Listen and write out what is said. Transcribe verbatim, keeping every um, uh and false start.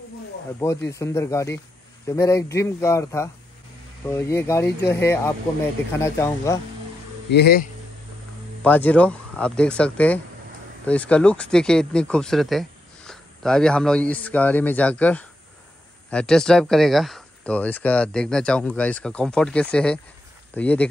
और बहुत ही सुंदर गाड़ी जो मेरा एक ड्रीम कार था। तो ये गाड़ी जो है आपको मैं दिखाना चाहूँगा, ये है पाजेरो, आप देख सकते हैं। तो इसका लुक्स देखिए इतनी खूबसूरत है। तो अभी हम लोग इस गाड़ी में जाकर टेस्ट ड्राइव करेगा, तो इसका देखना चाहूँगा इसका कंफर्ट कैसे है। तो ये देख।